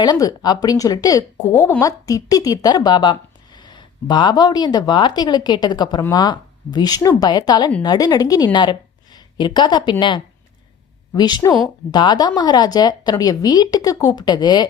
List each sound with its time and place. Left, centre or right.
0.0 s a woman's voice: centre